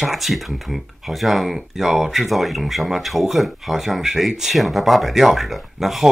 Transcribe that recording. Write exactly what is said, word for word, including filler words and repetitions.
杀气腾腾，好像要制造一种什么仇恨，好像谁欠了他八百吊似的。那后。